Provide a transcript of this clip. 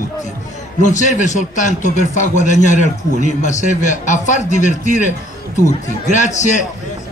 Non serve soltanto per far guadagnare alcuni, ma serve a far divertire tutti. Grazie.